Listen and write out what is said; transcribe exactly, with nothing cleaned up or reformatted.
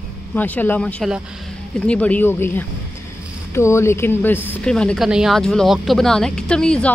माशाल्लाह माशाल्लाह इतनी बड़ी हो गई हैं। तो लेकिन बस फिर मैंने कहा नहीं, आज व्लॉग तो बनाना है। कितनी।